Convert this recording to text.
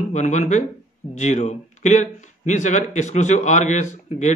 1 1 पे 0। Clear? Means अगर exclusive OR gate.